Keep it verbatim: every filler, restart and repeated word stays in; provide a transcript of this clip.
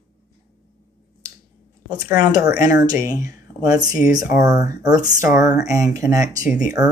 Let's ground our energy. Let's use our Earth Star and connect to the earth.